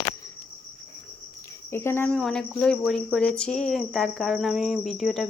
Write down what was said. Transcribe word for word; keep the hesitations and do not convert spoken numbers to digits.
এখানে আমি অনেকগুলোই বড়ি করেছি, তার কারণ আমি ভিডিওটা।